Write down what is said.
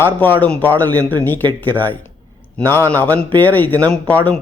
யார் பாடும் பாடல் என்று நீ கேட்கிறாய். நான் அவன் பேரை தினம் பாடும்.